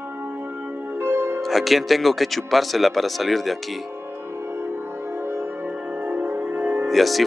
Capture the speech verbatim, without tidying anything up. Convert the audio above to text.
¿A quién tengo que chupársela para salir de aquí? Y así.